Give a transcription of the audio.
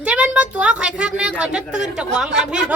จะมันมาตัวข่อยคักแน่ข่อยจะตื่นเจ้าของแม่พี่น้อง